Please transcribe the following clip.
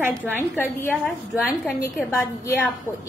Join कर दिया है। ज्वाइन करने के बाद ये आपको